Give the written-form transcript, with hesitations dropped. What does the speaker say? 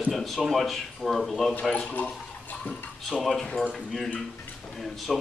Done so much for our beloved high school, so much for our community, and so